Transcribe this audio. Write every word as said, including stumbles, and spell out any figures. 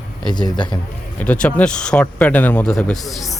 এই যে দেখেন, এটা হচ্ছে আপনার শর্ট প্যাটার্নের মধ্যে থাকবে।